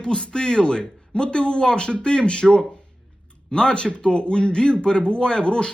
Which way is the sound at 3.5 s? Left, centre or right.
Left.